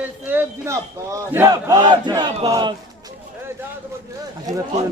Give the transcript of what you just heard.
জিন্দাবাদ। জিন্দাবাদ, জিন্দাবাদ।